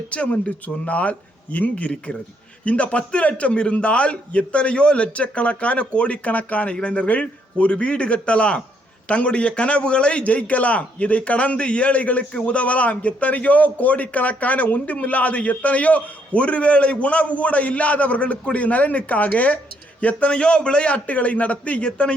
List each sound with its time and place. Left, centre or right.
0.1 s a man's voice: left